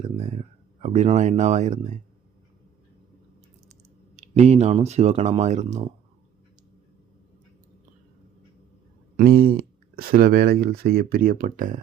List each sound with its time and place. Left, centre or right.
0.2 s a sound: right
4.2 s speech: right
9.1 s speech: right